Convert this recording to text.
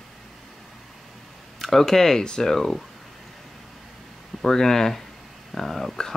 Okay, so we're gonna, oh,